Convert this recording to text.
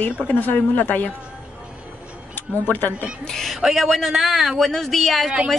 Porque no sabemos la talla. Muy importante. Oiga, bueno, nada, buenos días, ¿cómo